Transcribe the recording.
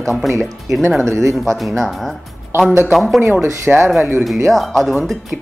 கம்பெனியில் என்ன நடந்திருக்குதுன்னு பார்த்தீங்கன்னா, அந்த கம்பெனியோட ஷேர் வேல்யூ இருக்கு இல்லையா, அது வந்து